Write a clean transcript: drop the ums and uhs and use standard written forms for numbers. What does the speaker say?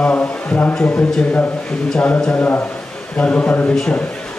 Branch open చేయడం ఇది చాలా చాలా గర్వపడే విషయం.